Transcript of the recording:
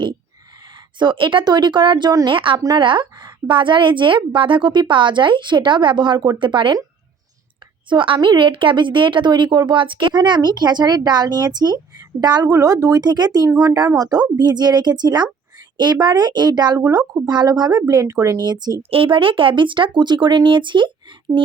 So এটা তৈরি করার জন্যে আপনারা বাজারে যে বাঁধাকপি পাওয়া যায় সেটাও ব্যবহার করতে পারেন। সো আমি রেড ক্যাবেজ দিয়ে এটা তৈরি করব আজকে। এখানে আমি খেসারির ডাল নিয়েছি। ডালগুলো 2 থেকে 3 ঘন্টার মতো ভিজিয়ে রেখেছিলাম। এইবারে এই ডালগুলো খুব ভালোভাবে ব্লেন্ড করে নিয়েছি। এইবারে ক্যাবেজটা কুচি করে নিয়েছি।